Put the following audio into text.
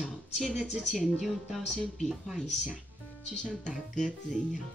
切的之前，你用刀先比划一下，就像打格子一样。